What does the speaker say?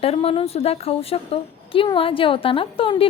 म्हणून सुद्धा खाऊ शकतो किंवा जेवताना तोंडी.